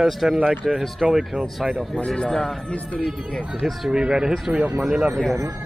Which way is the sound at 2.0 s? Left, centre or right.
Left.